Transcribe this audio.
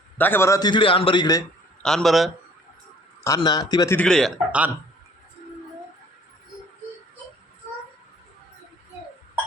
दाखव बरं ती तिकडे, आण बरं इकडे, आण बरं, आण ना ती बा, ती तिकडे ये, आण.